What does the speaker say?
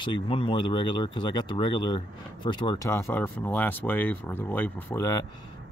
One more of the regular, because I got the regular First Order TIE Fighter from the last wave or the wave before that.